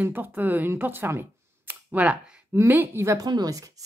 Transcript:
Une porte fermée. Voilà. Mais il va prendre le risque.